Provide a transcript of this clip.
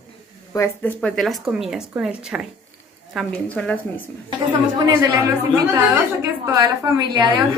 Pues después de las comidas con el chai. También son las mismas. Acá estamos poniéndole a los invitados, que es toda la familia de.